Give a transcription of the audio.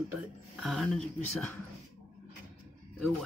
ఉంటుంది. ఆడ చూపిస్తా.